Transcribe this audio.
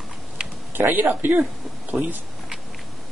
Can I get up here, please?